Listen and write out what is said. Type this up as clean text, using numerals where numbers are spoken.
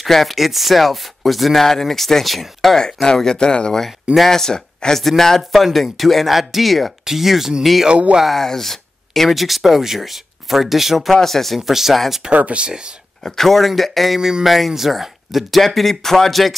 Spacecraft itself was denied an extension. All right, now we got that out of the way. NASA has denied funding to an idea to use NEOWISE image exposures for additional processing for science purposes. According to Amy Mainzer, the deputy project